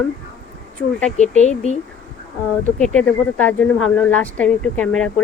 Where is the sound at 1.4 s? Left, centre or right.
Left.